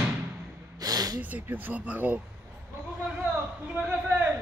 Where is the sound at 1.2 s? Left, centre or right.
Right.